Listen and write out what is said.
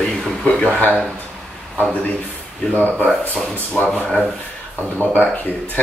You can put your hand underneath your lower back, so I can slide my hand under my back here.